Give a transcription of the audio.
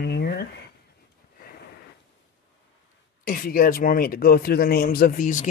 If you guys want me to go through the names of these